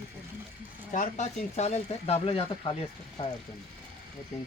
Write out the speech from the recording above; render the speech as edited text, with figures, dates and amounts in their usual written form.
4-5 inch चालेल, ते दाबलं जातं खाली असतं, काय अडचण नाही. 1 इंच.